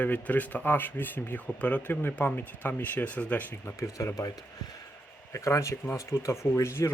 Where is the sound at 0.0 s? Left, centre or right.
Centre.